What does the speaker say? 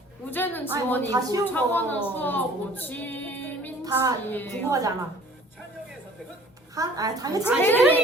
우재는 아니, 뭐 다 지원이고 쉬운 거. 창원은 수아고 지민 다 씨. 궁금하지 않아. 한? 아, 당연히.